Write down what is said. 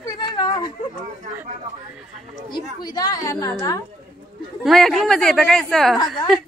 Ngai aklung ma je pa kai sa.